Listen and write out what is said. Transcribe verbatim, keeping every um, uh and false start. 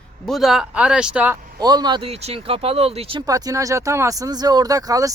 Bu da araçta olmadığı için, kapalı olduğu için patinaj atamazsınız ve orada kalırsınız.